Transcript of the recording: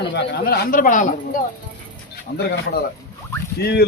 అందరూ పడాల. అందరు కనపడాల టీవీ.